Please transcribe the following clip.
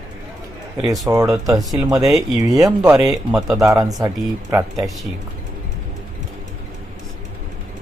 रिसोड तहसीलमध्ये EVMद्वारे मतदारांसाठी प्रात्यक्षिक.